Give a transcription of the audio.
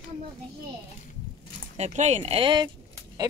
Come over here. They're playing every.